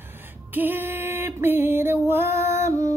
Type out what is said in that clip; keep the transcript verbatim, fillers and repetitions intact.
Give me the one.